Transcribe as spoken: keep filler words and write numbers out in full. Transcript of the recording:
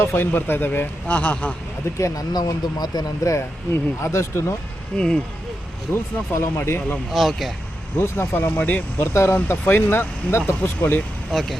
Fine ಬರ್ತಾ ಇದ್ದಾವೆ. ಹಾಂ ಹಾಂ ಹಾಂ ಅದಕ್ಕೆ ನನ್ನ ಒಂದು ಮಾತೇನಂದ್ರೆ, ಹ್ಞೂ ಹ್ಞೂ ಆದಷ್ಟು ಹ್ಞೂ ಹ್ಞೂ ರೂಲ್ಸ್ನ ಫಾಲೋ ಮಾಡಿ. ಓಕೆ. ರೂಲ್ಸ್ನ ಫಾಲೋ ಮಾಡಿ, ಬರ್ತಾ ಇರೋಂಥ ಫೈನ್ನ ಇಂದ ತಪ್ಪಿಸ್ಕೊಳ್ಳಿ. ಓಕೆ.